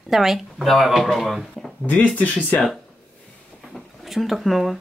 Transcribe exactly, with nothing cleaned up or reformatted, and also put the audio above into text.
Давай. Давай попробуем. двести шестьдесят. Почему так много?